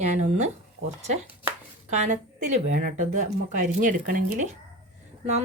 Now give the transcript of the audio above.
ഞാനൊന്ന് കുറച്ച് കനത്തിൽ വേണം കേട്ടോ ഇത് നമുക്ക് അരിഞ്ഞെടുക്കണമെങ്കിൽ.